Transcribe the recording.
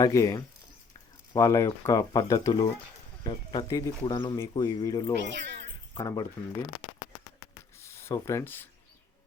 అలాగే వాళ్ళ యొక్క పద్ధతులు ప్రతిదీ కూడాను మీకు ఈ వీడియోలో కనబడుతుంది. So friends.